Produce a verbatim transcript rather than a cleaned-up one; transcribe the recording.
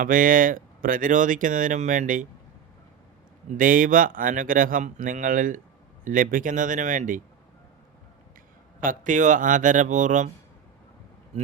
അവയെ പ്രതിരോധിക്കുന്നതിനും വേണ്ടി ദൈവ അനുഗ്രഹം നിങ്ങളിൽ ലഭിക്കുന്നതിനു വേണ്ടി ഭക്തിയോ ആദരപൂർവം.